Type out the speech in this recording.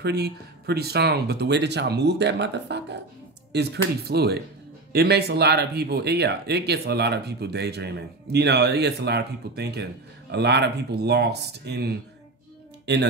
Pretty strong, but the way that y'all move that motherfucker is pretty fluid. It makes a lot of people, yeah, it gets a lot of people daydreaming. You know, it gets a lot of people thinking, a lot of people lost in a